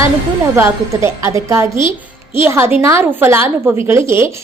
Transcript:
ಅನುಕೂಲವಾಗುತ್ತದೆ. ಅದಕ್ಕಾಗಿ ಈ 16 ಫಲಾನುಭವಿಗಳಿಗೆ.